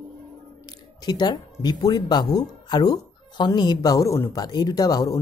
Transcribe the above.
থিটাৰ বিপৰীত বাহু আৰু সন্নিহিত বাহুৰ অনুপাত, এই দুটা বাহুৰ।